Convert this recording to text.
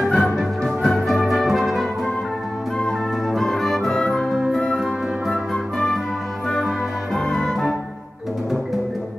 (no speech)